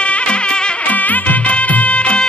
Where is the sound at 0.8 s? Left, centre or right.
Left.